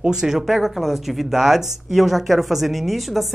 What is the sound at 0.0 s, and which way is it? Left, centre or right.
Speech, centre.